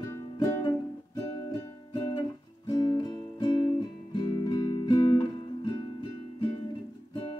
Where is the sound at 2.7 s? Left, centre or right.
Centre.